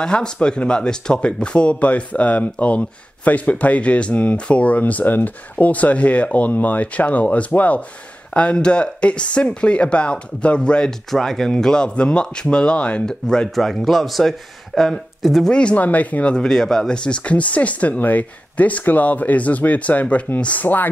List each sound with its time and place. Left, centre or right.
0.0 s speech: centre
10.9 s speech: centre
11.5 s speech: centre
13.6 s speech: centre
15.7 s speech: left
16.3 s speech: centre; by 20.6 s left
20.6 s speech: left